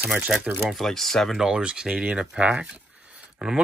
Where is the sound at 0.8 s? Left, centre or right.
Centre.